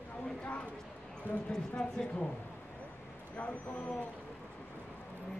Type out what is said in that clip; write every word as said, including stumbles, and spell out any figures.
Aurka protestatzeko. Gaurko.